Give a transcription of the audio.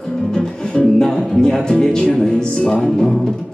На неотвеченный звонок.